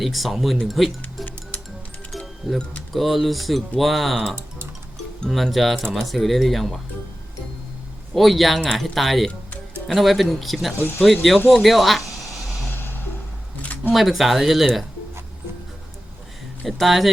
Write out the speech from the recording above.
อีก21,000เฮ้ย แล้วก็รู้สึกว่า มันจะสามารถซื้อได้หรือยังวะ โอ้ยยังอ่ะให้ตายดิ งั้นเอาไว้เป็นคลิปนะเฮ้ยเดี๋ยวพวกเดียวอะ ไม่ปรึกษาอะไรฉันเลยเหรอ ให้ตายสิ